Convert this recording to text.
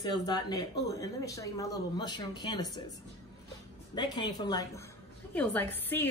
Sales.net. Oh, and let me show you my little mushroom canisters. That came from like, I think it was like